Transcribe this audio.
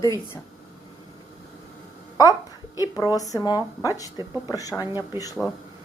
Дивіться. Оп, і просимо. Бачите, попрошання пішло.